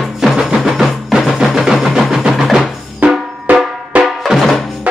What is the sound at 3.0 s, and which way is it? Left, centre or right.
Drum, right.